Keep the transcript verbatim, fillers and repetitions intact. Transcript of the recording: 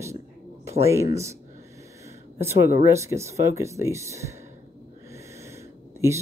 Plains. That's where the risk is focused these these.